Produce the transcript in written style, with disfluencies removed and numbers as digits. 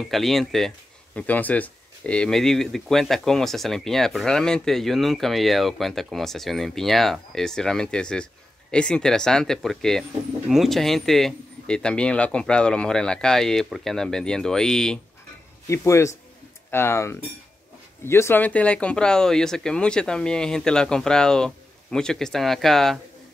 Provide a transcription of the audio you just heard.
Caliente. Entonces me di cuenta cómo se hace la empiñada, pero realmente yo nunca me había dado cuenta cómo se hace una empiñada. Realmente es interesante porque mucha gente también lo ha comprado a lo mejor en la calle porque andan vendiendo ahí. Y pues yo solamente la he comprado y yo sé que mucha también gente la ha comprado, muchos que están acá.